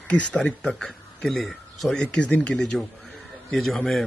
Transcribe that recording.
21 तारीख तक के लिए, सॉरी 21 दिन के लिए जो ये जो हमें।